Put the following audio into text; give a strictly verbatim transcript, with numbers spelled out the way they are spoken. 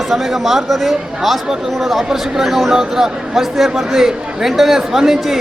సమయంగా మారుతుంది. హాస్పిటల్ కూడా అపరిశుభ్రంగా ఉండాల్సిన పరిస్థితి ఏర్పడుతుంది. వెంటనే స్పందించి.